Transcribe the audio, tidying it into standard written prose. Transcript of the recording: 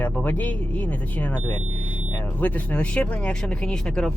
Або водій і не зачинена двері. Витиснили зчеплення, якщо механічна коробка.